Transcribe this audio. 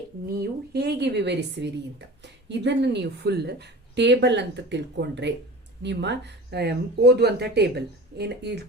ನೀವು ಹೇಗೆ ವಿವರಿಸುವಿರಿ ಅಂತ. ಇದನ್ನು ನೀವು ಫುಲ್ ಟೇಬಲ್ ಅಂತ ತಿಳ್ಕೊಂಡ್ರೆ, ನಿಮ್ಮ ಓದುವಂಥ ಟೇಬಲ್ ಏನು ಈ.